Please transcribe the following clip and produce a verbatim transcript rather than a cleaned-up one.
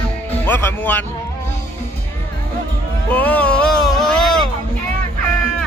โอ้ยข่อยมวน โอ้ แค่ค่ะ